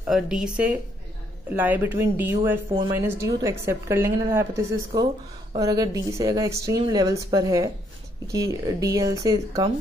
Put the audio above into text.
D से lie between du and 4 minus du, तो accept कर लेंगे नल हाइपोथेसिस को। और अगर डी से अगर एक्सट्रीम लेवल्स पर है कि DL से कम।